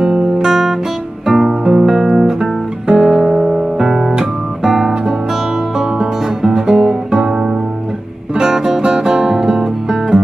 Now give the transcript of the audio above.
(no speech)